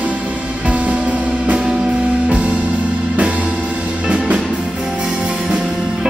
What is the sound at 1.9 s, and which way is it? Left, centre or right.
Music, right.